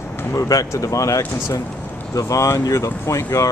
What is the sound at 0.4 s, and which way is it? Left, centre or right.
Speech, left.